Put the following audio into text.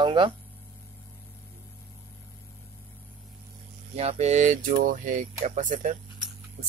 यहाँ पे जो है कैपेसिटर।